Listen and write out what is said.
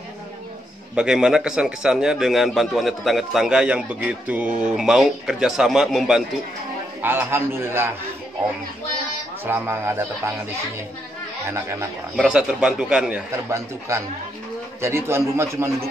Bagaimana kesan-kesannya dengan bantuannya tetangga-tetangga yang begitu mau kerjasama membantu? Alhamdulillah, Om. Selama nggak ada tetangga di sini, enak-enak orang. Merasa terbantukan ya? Terbantukan. Jadi tuan rumah cuma duduk.